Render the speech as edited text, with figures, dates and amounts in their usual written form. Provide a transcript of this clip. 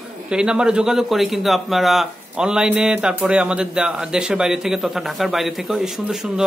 তো এই নাম্বারে যোগাযোগ করে কিন্তু আপনারা অনলাইনে, তারপরে আমাদের দেশের বাইরে থেকে তথা ঢাকার বাইরে থেকেও এই সুন্দর সুন্দর।